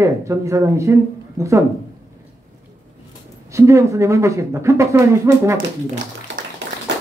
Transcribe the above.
전 이사장이신 묵선 심재영 스님을 모시겠습니다. 큰 박수 해주시면 고맙겠습니다.